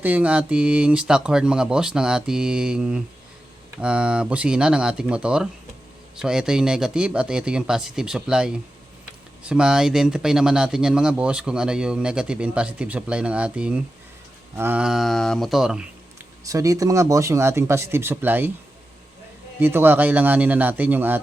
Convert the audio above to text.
Ito yung ating stock horn, mga boss, ng ating busina ng ating motor. So ito yung negative at ito yung positive supply. So ma-identify naman natin yan, mga boss, kung ano yung negative and positive supply ng ating motor. So dito, mga boss, yung ating positive supply. Dito kakailanganin na natin yung